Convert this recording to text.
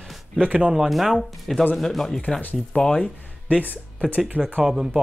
Looking online now, it doesn't look like you can actually buy this particular carbon